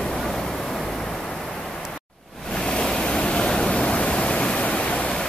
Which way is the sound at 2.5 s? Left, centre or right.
Left.